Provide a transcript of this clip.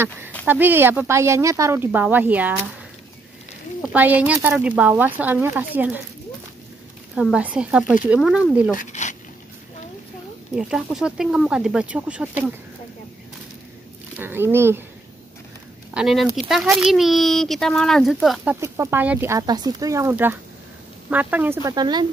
Tapi ya pepayanya taruh di bawah ya. Pepayanya taruh di bawah soalnya kasihan. Gambasnya ke baju emang nang ndi loh. Ya udah aku syuting, kamu ganti baju aku syuting. Nah, ini panenan kita hari ini. Kita mau lanjut petik pepaya di atas itu yang udah matang ya sobat online.